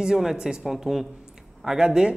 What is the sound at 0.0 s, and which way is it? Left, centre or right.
Speech, centre.